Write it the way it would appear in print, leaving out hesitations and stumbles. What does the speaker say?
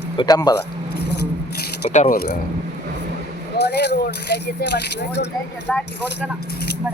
150, 160. കൊടുക്കണം.